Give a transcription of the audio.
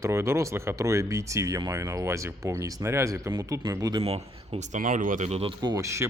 Троє дорослих, а троє бійців я маю на увазі в повній снарязі. Тому тут ми будемо встановлювати додатково ще.